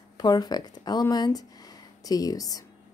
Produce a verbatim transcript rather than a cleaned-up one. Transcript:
Perfect element to use.